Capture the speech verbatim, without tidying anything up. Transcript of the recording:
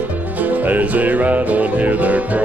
As they ride on, hear their cry.